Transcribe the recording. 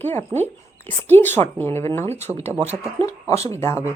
আপনি স্ক্রিনশট নিয়ে নেবেন, নাহলে ছবিটা বসাতে আপনার অসুবিধা হবে।